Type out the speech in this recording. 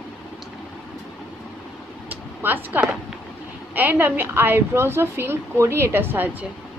Mascara. And আমি আইব্রোজও feel করি এটার সাহায্যে।